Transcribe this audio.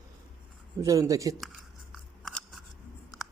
Üzerindeki.